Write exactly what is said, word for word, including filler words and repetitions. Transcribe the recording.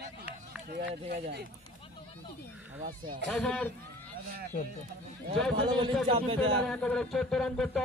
ঠিক আছে ঠিক আছে, আবার ওভার ভালো বোলিং চাপ। এক ওভারে চোদ্দ রান করতে।